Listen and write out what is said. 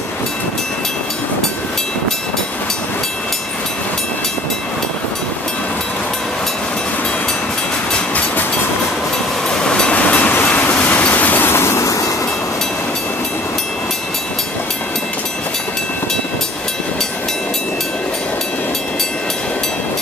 (no speech)